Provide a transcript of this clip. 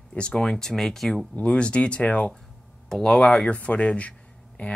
is going to make you lose detail, blow out your footage, and